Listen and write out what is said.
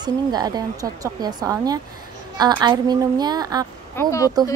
Sini nggak ada yang cocok ya, soalnya air minumnya aku butuh.